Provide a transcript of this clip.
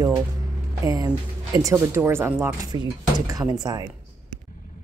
And until the door is unlocked for you to come inside.